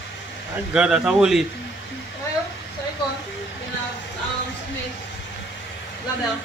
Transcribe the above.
My God, that's a whole heap. Well, so I go. You have Smith, ladder.